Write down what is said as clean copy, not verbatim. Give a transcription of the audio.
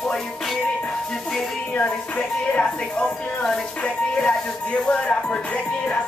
Boy, you did it. You did the unexpected. I say, okay, unexpected. I just did what I projected. I